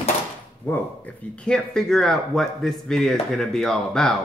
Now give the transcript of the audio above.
Whoa, if you can't figure out what this video is gonna be all about,